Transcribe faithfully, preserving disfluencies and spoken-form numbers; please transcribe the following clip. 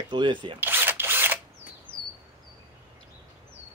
Lithium.